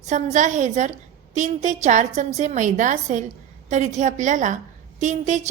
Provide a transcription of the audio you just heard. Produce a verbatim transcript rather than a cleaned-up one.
समजा हे जर तीन ते चार चमचे मैदा असेल तर इथे आपल्याला तीन ते